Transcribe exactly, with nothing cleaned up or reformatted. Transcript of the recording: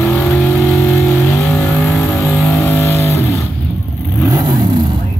(no speech)